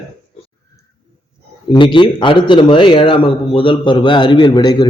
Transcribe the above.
இன்னைக்கு அடுத்து நம்ம 7ஆம் வகுப்பு முதல் பருவ அறிவியல் விடைக்குறி.